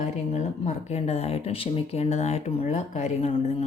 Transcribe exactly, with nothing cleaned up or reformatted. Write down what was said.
കാര്യങ്ങളും മറക്കേണ്ടതായിട്ടും ക്ഷമിക്കേണ്ടതായിട്ടുമുള്ള കാര്യങ്ങളുണ്ട്. നിങ്ങൾ.